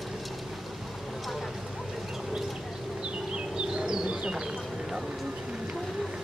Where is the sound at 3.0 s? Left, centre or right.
Right.